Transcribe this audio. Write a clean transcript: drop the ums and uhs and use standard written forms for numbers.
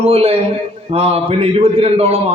അതുപോലെ പിന്നെ 22ഓളം.